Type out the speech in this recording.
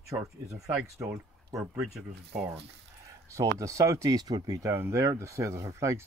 Church is a flagstone where Bridget was born. So the southeast would be down there. They say there's a flagstone.